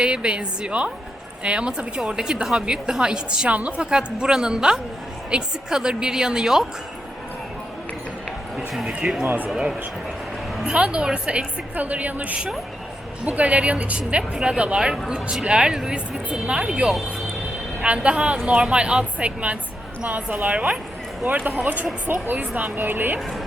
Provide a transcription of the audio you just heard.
Benziyor. Ama tabii ki oradaki daha büyük, daha ihtişamlı. Fakat buranın da eksik kalır bir yanı yok. İçindeki mağazalar dışında. Daha doğrusu eksik kalır yanı şu. Bu galeriyanın içinde Prada'lar, Gucci'ler, Louis Vuitton'lar yok. Yani daha normal alt segment mağazalar var. Bu arada hava çok soğuk, o yüzden böyleyim.